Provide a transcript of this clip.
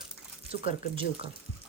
Цукерки бджілка.